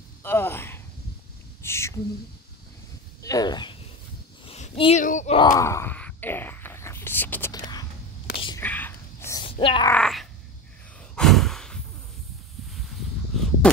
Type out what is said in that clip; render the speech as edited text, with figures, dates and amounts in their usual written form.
You.